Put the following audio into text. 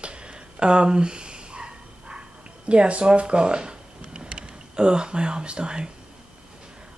Yeah, so I've got, ugh, my arm is dying.